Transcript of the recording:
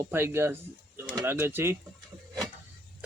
બફાઈ ગયા એવા લાગે છે.